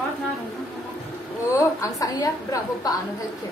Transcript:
O, ang sa ya, brang pho pa ano help khe.